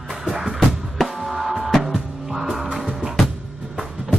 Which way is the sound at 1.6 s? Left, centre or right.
Centre.